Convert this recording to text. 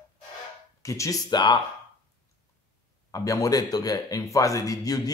che ci sta. Abbiamo detto che è in fase di due.